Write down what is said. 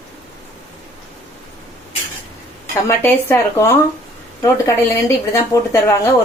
செம்ம டேஸ்ட்டாக இருக்கும். ரோட்டு கடையில் நின்று இப்படி தான் போட்டு தருவாங்க.